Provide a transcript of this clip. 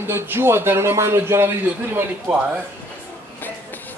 Giù a dare una mano giù alla verità, tu rimani qua, eh.